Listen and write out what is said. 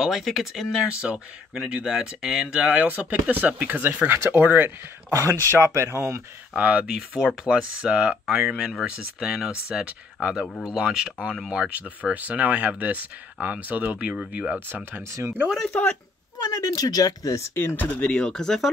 Well, I think it's in there, so we're going to do that. And I also picked this up because I forgot to order it on ShopAtHome, the 4+ Iron Man versus Thanos set that were launched on March the 1st. So now I have this, so there'll be a review out sometime soon. You know what I thought? Why not interject this into the video? Because I thought